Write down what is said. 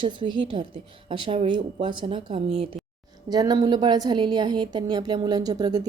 यशस्वीही ठरते. अशावेळी उपासना कामी येते. ज्यांना मुलंबाळ झालेली आहेत त्यांनी आपल्या मुलांच्या प्रगती.